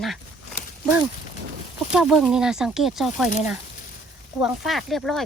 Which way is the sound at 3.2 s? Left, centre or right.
Left.